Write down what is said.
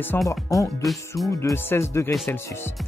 Descendre en dessous de 16 degrés Celsius.